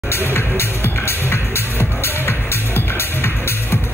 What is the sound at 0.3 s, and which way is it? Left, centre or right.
Music, left.